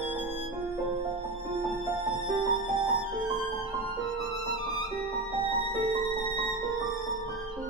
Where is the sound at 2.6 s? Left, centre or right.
Right.